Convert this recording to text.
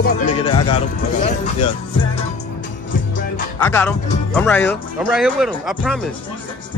Let me get that. I got him. Yeah. I got him. I'm right here. I'm right here with him. I promise.